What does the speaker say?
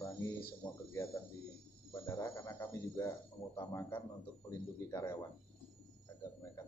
Mengurangi semua kegiatan di bandara karena kami juga mengutamakan untuk melindungi karyawan agar mereka.